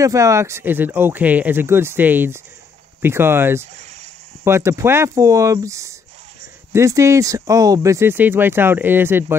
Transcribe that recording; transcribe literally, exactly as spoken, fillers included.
Phalanx is an okay, it's a good stage because, but the platforms, this stage, oh, but this stage might sound innocent, but.